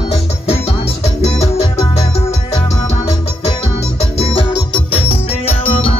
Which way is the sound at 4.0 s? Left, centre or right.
Left.